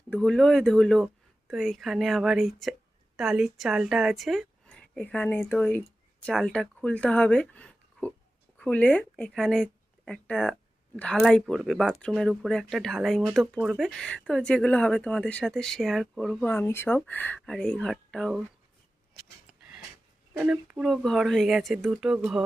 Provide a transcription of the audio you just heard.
ধুলোয় ধুলো। তো এখানে আবার এই টালির চালটা আছে, এখানে তো এই চালটা খুলতে হবে, খুলে এখানে একটা ঢালাই পড়বে, বাথরুমের উপরে একটা ঢালাই মতো পড়বে। তো যেগুলো হবে তোমাদের সাথে শেয়ার করব আমি সব। আর এই ঘরটাও মানে পুরো ঘর হয়ে গেছে, দুটো ঘর।